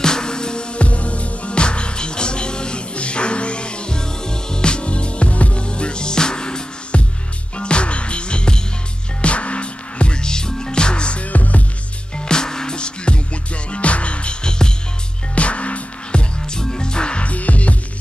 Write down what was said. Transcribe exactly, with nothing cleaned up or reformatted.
Miss Queens, Lace you with cream. Moschino and Donna Jeans. Rock to a fiend.